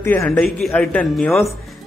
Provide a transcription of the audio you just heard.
है Hyundai की i10 Nios।